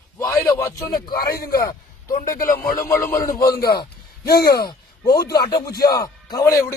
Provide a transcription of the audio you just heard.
வாயில வச்சோன்னு கரையுதுங்க. தொண்டைக்குள்ள மொழு மொழு மொழுன்னு போதுங்க. ஏங்க வவுத்துல அட்டைப்பூச்சியா? கவலையை விடுங்க.